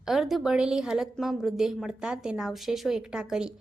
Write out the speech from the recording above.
અર્ધ બળેલી હાલતમાં મૃતદેહ મળતા તેના અવશેષો એકઠા કરી.